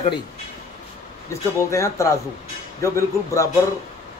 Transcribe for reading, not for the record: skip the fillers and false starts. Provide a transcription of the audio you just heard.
लकड़ी जिसको बोलते हैं तराजू, जो बिल्कुल बराबर।